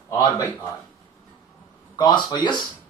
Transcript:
R by R. Cos phi is